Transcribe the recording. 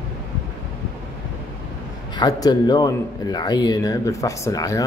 حتى اللون العينة بالفحص العياني.